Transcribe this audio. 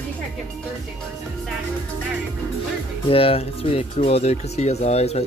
Yeah, it's really cool there because he has eyes right.